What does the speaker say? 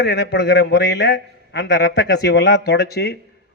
எனப்படுகிற முறையில் அந்த இரத்த கசிவெல்லாம் தொடச்சி.